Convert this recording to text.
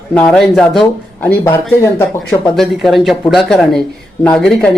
नारायण जाधव आणि भारतीय जनता पक्ष पदाधिकाऱ्यांच्या पुढाकाराने नागरिकांनी.